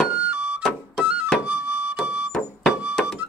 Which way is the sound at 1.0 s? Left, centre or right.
Right.